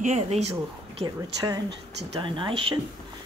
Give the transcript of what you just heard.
Yeah, these will get returned to donation.